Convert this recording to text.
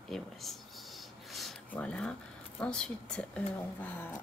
Et voici. Voilà. Ensuite, on va